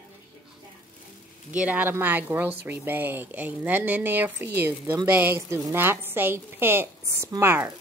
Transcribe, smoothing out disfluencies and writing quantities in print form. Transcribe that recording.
Get out of my grocery bag. Ain't nothing in there for you. Them bags do not say PetSmart.